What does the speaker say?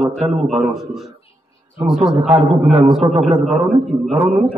وتل و برون شو. مصوت خال بو كنا مصوت خلاص برون کی برون.